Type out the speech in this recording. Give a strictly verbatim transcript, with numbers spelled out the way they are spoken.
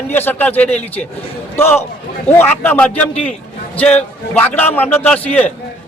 NDA સરકાર જઈ રહેલી છે. તો હું આપના માધ્યમથી જે વાગરા મામલતદારશ્રીએ